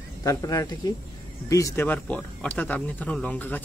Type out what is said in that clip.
তারপরে একটা কি, বীজ দেওয়ার পর, অর্থাৎ আপনি ধরুন লঙ্কা গাছ।